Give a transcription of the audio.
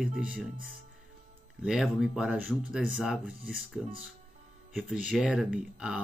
Verdejantes. Leva-me para junto das águas de descanso. Refrigera-me a